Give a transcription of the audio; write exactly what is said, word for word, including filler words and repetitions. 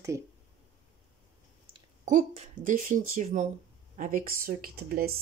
Coupe définitivement avec ceux qui te blessent.